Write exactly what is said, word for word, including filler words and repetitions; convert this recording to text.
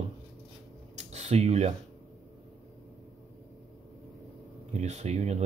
С июля или с июня.